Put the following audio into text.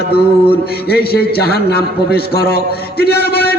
এই সেই জাহান্নাম প্রবেশ করো। তিনি আর বলেন।